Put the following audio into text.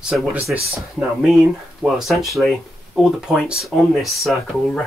So what does this now mean? Well, essentially, all the points on this circle